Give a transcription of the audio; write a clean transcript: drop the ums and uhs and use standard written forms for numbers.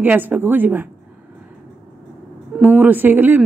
Gas ପାଖକୁ ଯିବା। ମୁଁ ରୋଷେଇ କଲି।